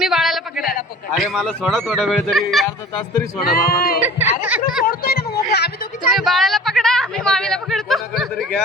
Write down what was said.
तुम्ही बाळाला पकडा. अरे मला सोडा थोडा वेळ तरी, अर्धा तास तरी सोडा बाबा. अरे तुला सोडतोय ना मग मोकळं. आम्ही दोघी. तुम्ही बाळाला पकडा, आम्ही मामीला पकडतो. कोणाकडे तरी घ्या.